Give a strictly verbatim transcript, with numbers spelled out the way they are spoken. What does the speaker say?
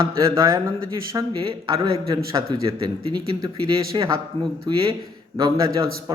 দয়ানন্দজির সঙ্গে আরও একজন সাধু যেতেন, তিনি কিন্তু ফিরে এসে হাত মুখ ধুয়ে গঙ্গা জল স্পর্শ।